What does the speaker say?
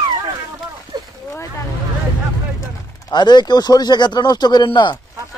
আরে কেউ সরিষা ক্ষেত্র নষ্ট করেন না।